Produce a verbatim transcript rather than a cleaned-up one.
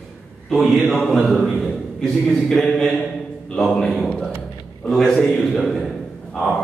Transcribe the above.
तो ये लॉक होना जरूरी है। किसी किसी क्रेन में लॉक नहीं होता है और लोग ऐसे ही यूज करते हैं। आप।